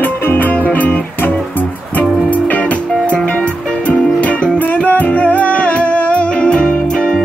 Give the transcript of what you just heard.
Me na.